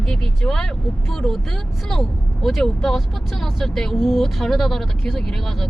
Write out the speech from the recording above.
Individual, off-road, snow. 어제 오빠가 스포츠 놨을 때 오, 다르다 다르다 계속 이래가지고.